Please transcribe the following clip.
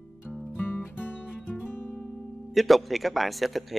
Tiếp tục thì các bạn sẽ thực hiện.